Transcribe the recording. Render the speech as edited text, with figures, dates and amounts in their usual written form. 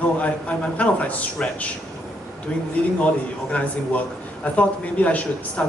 I'm kind of like stretched, leading all the organizing work. I thought maybe I should start.